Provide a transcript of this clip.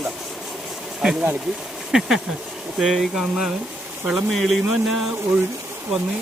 ഈ കാണുന്നതാണ് വെള്ളം മേളിൽ നിന്ന് തന്നെ വന്ന്.